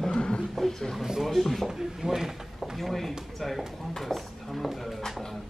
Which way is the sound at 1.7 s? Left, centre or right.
Centre.